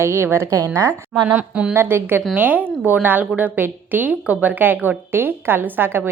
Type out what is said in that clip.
ఎవరికైనా. మనం ఉన్న దగ్గరనే బోనాలు కూడా పెట్టి కొబ్బరికాయ కొట్టి కళ్ళు సాక.